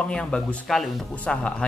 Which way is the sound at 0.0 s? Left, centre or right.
Centre.